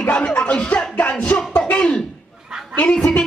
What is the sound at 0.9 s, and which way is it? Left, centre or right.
Music, left.